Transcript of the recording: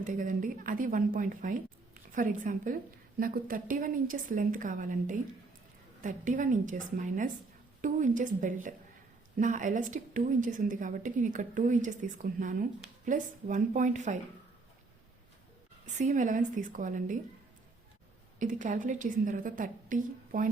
అంతే కదండి, అది 1.5. ఫర్ ఎగ్జాంపుల్ నాకు 31 ఇంచెస్ లెంత్ కావాలంటే 31 inches minus 2 inches belt. నా ఎలాస్టిక్ 2 ఇంచెస్ ఉంది కాబట్టి నేను ఇక్కడ 2 ఇంచెస్ తీసుకుంటున్నాను, plus 1.5 seam allowance తీసుకోవాలండి. ఇది క్యాల్కులేట్ చేసిన తర్వాత 30.